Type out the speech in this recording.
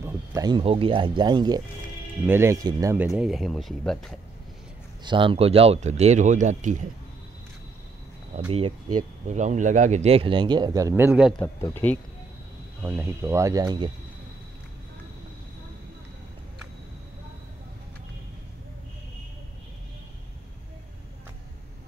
बहुत टाइम हो गया है, जाएंगे, मिले कि न मिले यही मुसीबत है। शाम को जाओ तो देर हो जाती है। अभी एक राउंड लगा के देख लेंगे, अगर मिल गए तब तो ठीक, और नहीं तो आ जाएंगे।